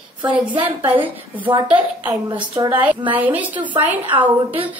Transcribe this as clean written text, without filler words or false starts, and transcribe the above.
For example, water and mustard oil. My aim is to find out